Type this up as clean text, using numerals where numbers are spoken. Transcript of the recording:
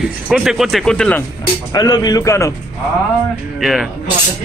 Konti, konti, konti lang. I love Ilocano. 예.